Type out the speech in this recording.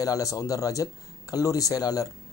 செயலாளர் சவுந்தரராஜன், கல்லூரி செயலாளர்.